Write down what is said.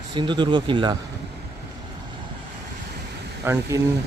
सिंधुदुर्ग किल्ला. आणखीन.